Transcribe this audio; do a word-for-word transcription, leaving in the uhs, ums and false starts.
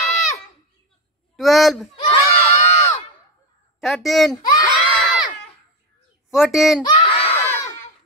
twelve, thirteen, fourteen.